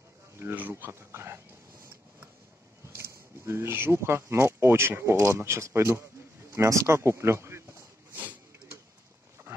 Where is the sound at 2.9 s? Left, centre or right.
Right.